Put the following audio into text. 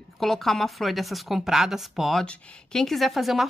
Colocar uma flor dessas compradas, pode. Quem quiser fazer uma